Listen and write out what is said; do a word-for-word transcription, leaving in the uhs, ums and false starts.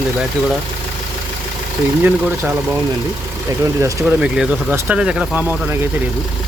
Battery కూడా. So engine కూడా చాలా బాగుందండి. ఎటువంటి డస్ట్ కూడా మీకు లేదు. అసలు డస్ట్ అనేది ఎక్కడ ఫామ్ అవడానికి అయితే లేదు.